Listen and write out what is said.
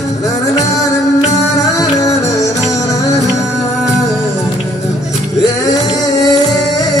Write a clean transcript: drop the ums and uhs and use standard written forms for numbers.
Yeah.